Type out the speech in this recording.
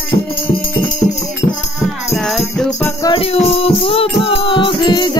लड्डू पकड़ियो को भोग।